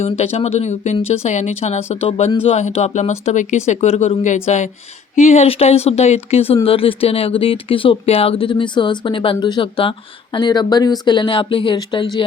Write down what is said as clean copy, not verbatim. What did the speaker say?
घेऊन त्याच्यामधून युपिनच्या सहाय्याने छान असा तो बन जो आहे तो आपला मस्तपैकी सेक्युअर करून घ्यायचा आहे. ही हेअरस्टाईलसुद्धा इतकी सुंदर दिसते आणि अगदी इतकी सोपी आहे, अगदी तुम्ही सहजपणे बांधू शकता आणि रबर यूज केल्याने आपली हेअरस्टाईल जी